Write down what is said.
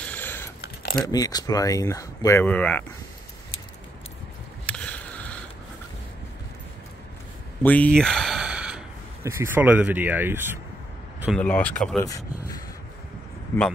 Let me explain where we're at. If you follow the videos from the last couple of months,